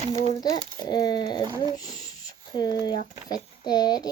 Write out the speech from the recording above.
Burada öbür kıyafetleri.